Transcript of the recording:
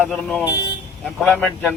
ಆದ್ರೂ ಎಂಪ್ಲಾಯ್ಮೆಂಟ್.